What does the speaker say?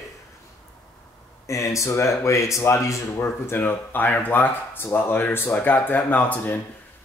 And so that way it's a lot easier to work with than an iron block. It's a lot lighter. So I got that mounted in.